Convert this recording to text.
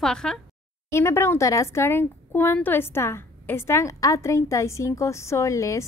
Faja. Y me preguntarás, Karen, ¿cuánto está? Están a 35 soles.